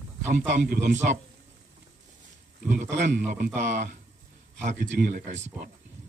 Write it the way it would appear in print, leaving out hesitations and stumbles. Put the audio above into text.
Khamtam kiba don sap, kiba don ka talent na bynta ha ki jingïalehkai sport.